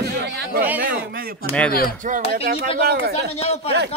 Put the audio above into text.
Medio. Medio.